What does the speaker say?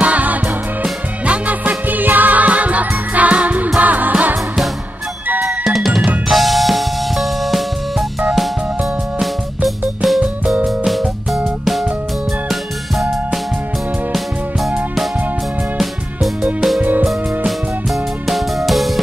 ード、長崎屋のサンバード。